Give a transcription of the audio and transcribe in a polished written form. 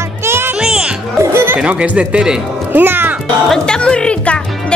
Tortilla mía. Que no, que es de Tere. No, está muy rica.